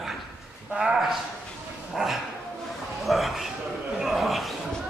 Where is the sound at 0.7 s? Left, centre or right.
Centre.